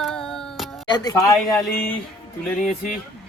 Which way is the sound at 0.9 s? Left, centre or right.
Centre.